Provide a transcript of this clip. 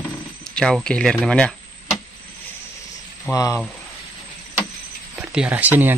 Jauh ke hilir teman ya. Wow. Berarti arah sini yang.